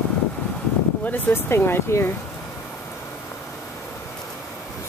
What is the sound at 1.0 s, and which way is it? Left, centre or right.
Speech, left.